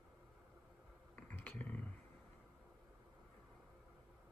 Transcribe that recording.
Okay.